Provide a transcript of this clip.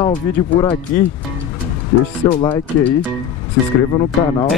O vídeo por aqui. Deixe seu like aí, se inscreva no canal.